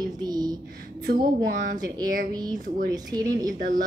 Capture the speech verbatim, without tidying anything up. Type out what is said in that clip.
Is the Two of Wands in Aries. What is hidden is the love.